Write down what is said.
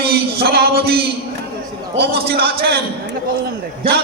সভাপতি উপস্থিত আছেন।